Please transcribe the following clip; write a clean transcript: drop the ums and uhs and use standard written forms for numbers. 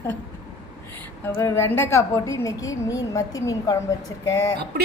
அப்புறம் வெண்டைக்காய் போட்டு இன்றைக்கி மத்தி மீன் குழம்பு வச்சுருக்கேன்.